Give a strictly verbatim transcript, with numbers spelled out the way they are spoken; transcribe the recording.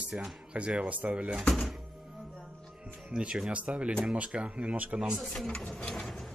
Хозяева оставили. Ну да. Ничего не оставили, немножко, немножко нам.